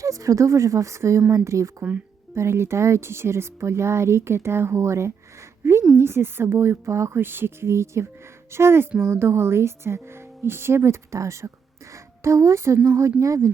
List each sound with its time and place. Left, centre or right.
0.0 s speech: right